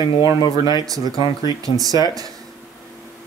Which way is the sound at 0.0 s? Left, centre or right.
Left.